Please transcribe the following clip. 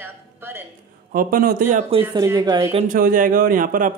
Open होते ही आपको इस तरीके का आइकन शो हो जाएगा और यहाँ पर आपको।